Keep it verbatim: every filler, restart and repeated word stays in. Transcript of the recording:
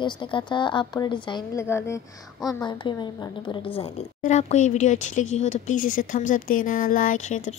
उसने कहा था आप पूरा डिज़ाइन लगा दें और मैं फिर मेरी मॉम ने पूरा डिज़ाइन। अगर आपको ये वीडियो अच्छी लगी हो तो प्लीज़ इसे थम्स अप देना, लाइक, शेयर।